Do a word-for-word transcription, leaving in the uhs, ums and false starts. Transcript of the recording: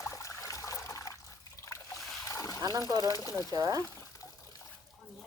అన్నం కూర వండుకుని వచ్చావా?